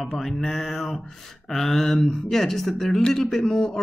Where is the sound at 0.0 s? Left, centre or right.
Centre.